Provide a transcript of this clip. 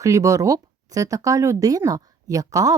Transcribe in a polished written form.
Хлібороб – це така людина, яка